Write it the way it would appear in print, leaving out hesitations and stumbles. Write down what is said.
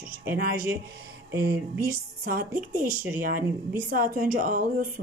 Enerji bir saatlik değişir. Yani bir saat önce ağlıyorsun.